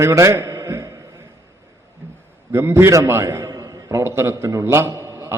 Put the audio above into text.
ഗംഭീരമായ പ്രവർത്തനത്തിനുള്ള.